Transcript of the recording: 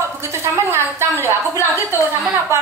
Begitu sampean ngancam ya, aku bilang gitu, sampean apa?